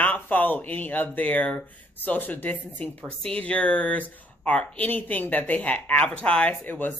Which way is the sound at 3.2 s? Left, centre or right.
Left.